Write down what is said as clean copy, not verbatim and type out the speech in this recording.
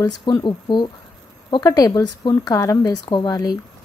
Spoon ఉప్పు, 1 table spoon కారం వేసుకోవాలి.